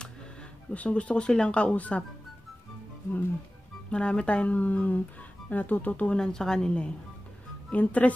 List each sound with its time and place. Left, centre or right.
0.0 s speech: centre
3.9 s speech: centre